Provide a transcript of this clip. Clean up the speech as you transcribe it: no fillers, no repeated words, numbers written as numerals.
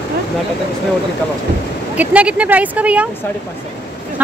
इसमें और भी कलर। कितना कितने प्राइस का भैया? 550।